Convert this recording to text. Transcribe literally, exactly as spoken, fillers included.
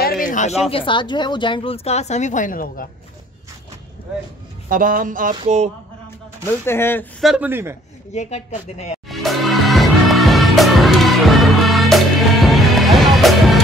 बिन हाशिम के साथ जो है वो जायंट रूल्स का सेमीफाइनल होगा। अब हम आपको मिलते हैं सेरेमनी में। ये कट कर देना यार।